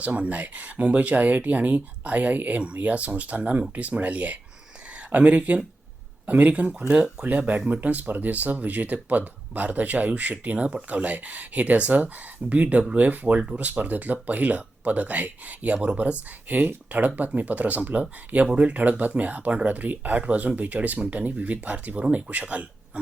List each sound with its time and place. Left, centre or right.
0.0 s speech: right